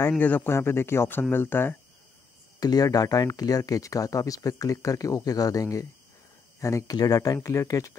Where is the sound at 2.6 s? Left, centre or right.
Left.